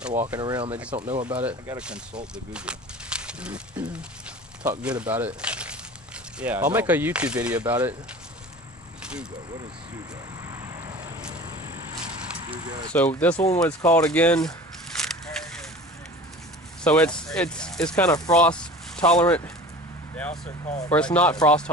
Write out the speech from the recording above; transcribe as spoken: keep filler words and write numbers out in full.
They're walking around. They just don't know about it. I gotta consult the Google. Talk good about it. Yeah. I'll make a YouTube video about it. Tsuga. What is Tsuga? Tsuga. So this one was called again. So it's it's it's kind of frost tolerant. They also call it, or it's not frost tolerant.